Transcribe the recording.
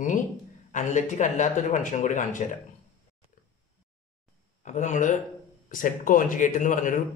ഇനി അനലറ്റിക് അല്ലാത്തൊരു ഫംഗ്ഷനും കൂടി കാണിച്ചു തരാം. അപ്പോൾ നമ്മൾ സെഡ് കോൺജുഗേറ്റ് എന്ന് പറഞ്ഞൊരു